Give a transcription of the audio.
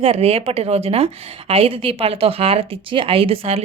రేపటి రోజున 5 దీపాలతో హారతిచ్చి 5 సార్లు.